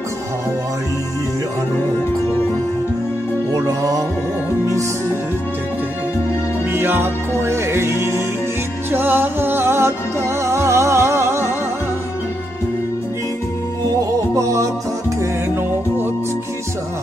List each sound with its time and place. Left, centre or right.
3.5 s music: right
6.7 s music: right
8.9 s music: right
13.9 s music: right